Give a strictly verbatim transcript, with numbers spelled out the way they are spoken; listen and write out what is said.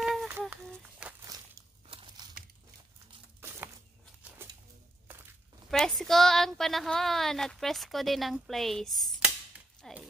Presko ang panahon at presko din ang place. Ay.